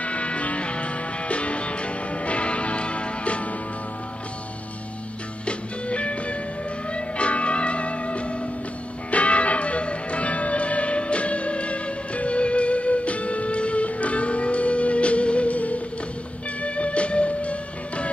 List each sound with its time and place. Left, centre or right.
0.0 s music: left
5.4 s music: left